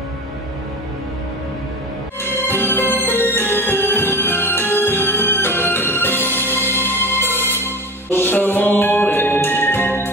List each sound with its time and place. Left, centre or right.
2.2 s music: left